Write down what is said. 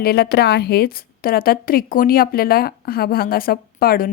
तर आहेच. तर आता त्रिकोणी आपल्याला हा भाग असा पाडून.